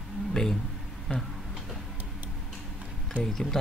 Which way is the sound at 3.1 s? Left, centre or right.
Right.